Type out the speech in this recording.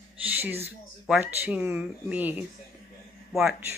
She's watching me watch.